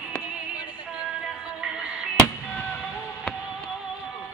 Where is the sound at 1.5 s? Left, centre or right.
Centre.